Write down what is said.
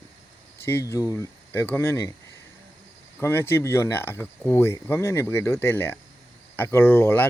စ့ယိၤ ခီပညီန့ၣ် ခီပညီစ့ပယီၤန့ၣ် အကကွဲၢ် ခီပညီန့ၣ် ပကဒိးတဲလဲၣ် အကလီၢ်လၢ